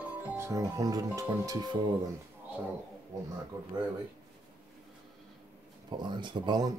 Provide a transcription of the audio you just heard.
So 124 then. So wasn't that good really. Put that into the balance.